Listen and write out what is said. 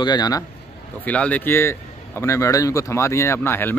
हो गया जाना। तो फिलहाल देखिए अपने मैडम जी को थमा दिए हैं अपना हेलमेट।